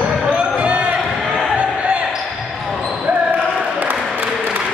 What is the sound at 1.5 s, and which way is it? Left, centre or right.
Basketball bounce, right.